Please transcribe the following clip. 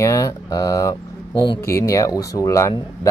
Mungkin ya usulan.